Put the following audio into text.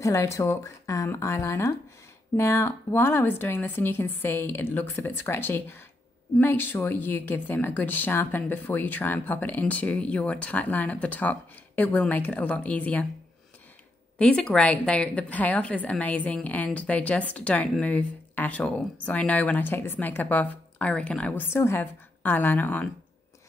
Pillow Talk eyeliner. Now, while I was doing this, and you can see it looks a bit scratchy, make sure you give them a good sharpen before you try and pop it into your tight line at the top. It will make it a lot easier. These are great. The payoff is amazing and they just don't move at all. So I know when I take this makeup off, I reckon I will still have eyeliner on.